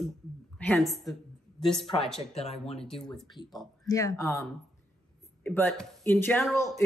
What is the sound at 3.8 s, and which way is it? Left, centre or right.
Speech, centre.